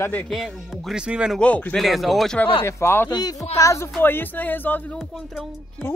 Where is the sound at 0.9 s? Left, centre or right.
Centre.